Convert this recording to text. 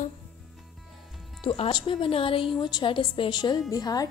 तो आज मैं बना रही हूँ छठ स्पेशल बिहार।